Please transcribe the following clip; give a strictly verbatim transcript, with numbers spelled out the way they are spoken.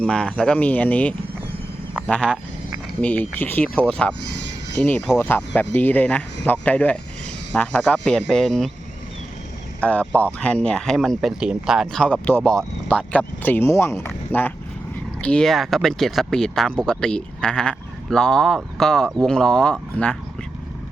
มาแล้วก็มีอันนี้ นะฮะ มีที่คีบโทรศัพท์ ที่หนีบโทรศัพท์แบบดีเลยนะ ล็อกได้ด้วย นะ แล้วก็เปลี่ยนเป็น เอ่อปลอกแฮนด์เนี่ยให้มันเป็นสีน้ำตาลเข้ากับตัวเบาะตัดกับสีม่วงนะ เกียร์ก็เป็นเจ็ด speed ตามปกตินะฮะ ล้อก็วงล้อนะ